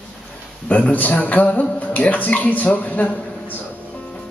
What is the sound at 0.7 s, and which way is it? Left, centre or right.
A man's voice, left.